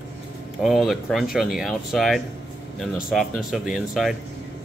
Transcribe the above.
Oh, the crunch on the outside and the softness of the inside.